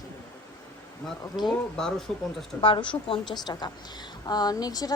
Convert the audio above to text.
মাত্র 1250 টাকা। 1250 টাকা। নেক্সট যেটা।